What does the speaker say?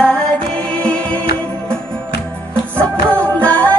소풍.